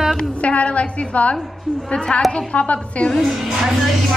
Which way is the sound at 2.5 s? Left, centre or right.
Left.